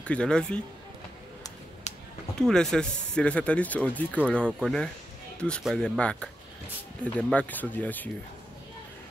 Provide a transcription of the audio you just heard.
Dans leur vie. Tous les satanistes ont dit qu'on les reconnaît tous par des marques. Des marques qui sont bien sûr.